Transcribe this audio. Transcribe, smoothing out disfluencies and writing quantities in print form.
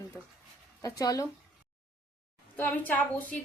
তা চলো, তো আমি চা বসিয়ে।